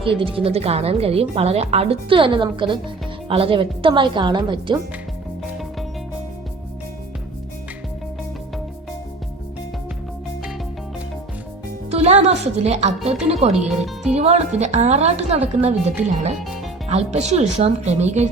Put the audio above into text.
ചെയ്തിരിക്കുന്നത് കാണാൻ കഴിയും. വളരെ അടുത്ത് തന്നെ നമുക്കത് വളരെ വ്യക്തമായി കാണാൻ പറ്റും. തുലാമാസത്തിലെ അത്തത്തിന് കൊടിയേറി തിരുവോണത്തിന് ആറാട്ട് നടക്കുന്ന വിധത്തിലാണ് അൽപ്പശി ഉത്സവം.